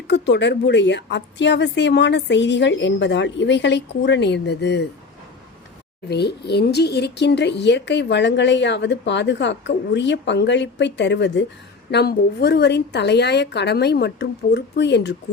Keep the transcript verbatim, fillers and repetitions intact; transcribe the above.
தொடர்புடைய அத்தியாவசியமான செய்திகள் என்பதால் இவைகளைக் கூற நேர்ந்தது. எனவே எஞ்சி இருக்கின்ற இயற்கை வளங்களையாவது பாதுகாக்க உரிய பங்களிப்பைத் தருவது நம் ஒவ்வொருவரின் தலையாய கடமை மற்றும் பொறுப்பு என்று.